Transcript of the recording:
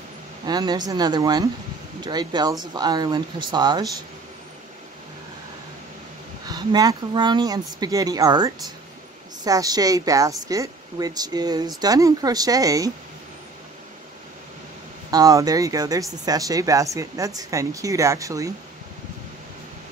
And there's another one, Dried Bells of Ireland corsage. Macaroni and spaghetti art sachet basket, which is done in crochet. Oh, there you go. There's the sachet basket. That's kind of cute, actually.